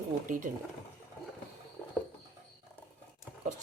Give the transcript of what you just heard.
കൂട്ടിയിട്ടുണ്ട്. കുറച്ച്.